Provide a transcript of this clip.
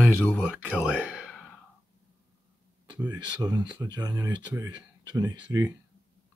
Over Killay, 27th of January 2023.